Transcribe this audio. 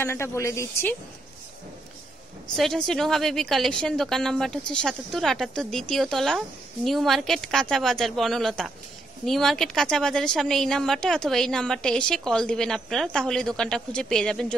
ঠিকানাটা বলে দিচ্ছি। সো এটা হচ্ছে নোহা বেবি কালেকশন, দোকান নাম্বারটা হচ্ছে 77 78, দ্বিতীয় তলা, নিউ মার্কেট কাঁচা বাজার, বনলতা। নিউ মার্কেট কাঁচা বাজারের সামনে এই নাম্বারটা অথবা এই নাম্বারটা এসে কল দিবেন আপনারা, তাহলে দোকানটা খুঁজে পেয়ে যাবেন।